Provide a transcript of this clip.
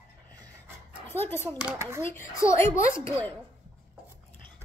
I feel like this one's more ugly. So it was blue.